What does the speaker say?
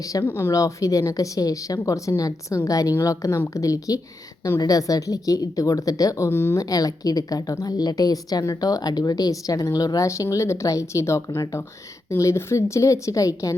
ശേഷം നമ്മൾ ഓഫ് ചെയ്തതിനൊക്കെ ശേഷം കുറച്ച് നട്ട്സും കാര്യങ്ങളൊക്കെ നമുക്കിതിലേക്ക് നമ്മുടെ ഡെസേർട്ടിലേക്ക് ഇട്ട് കൊടുത്തിട്ട് ഒന്ന് ഇളക്കിയെടുക്കാം കേട്ടോ. നല്ല ടേസ്റ്റാണ് കേട്ടോ, അടിപൊളി ടേസ്റ്റാണ്. നിങ്ങൾ ഒരു പ്രാവശ്യമെങ്കിലും ഇത് ട്രൈ ചെയ്ത് നോക്കണം കേട്ടോ. നിങ്ങളിത് ഫ്രിഡ്ജിൽ വെച്ച് കഴിക്കാൻ.